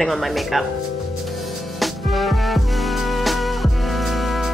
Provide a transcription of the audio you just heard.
On my makeup.